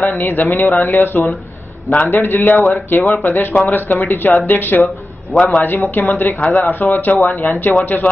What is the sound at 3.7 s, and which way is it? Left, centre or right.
Speech, left.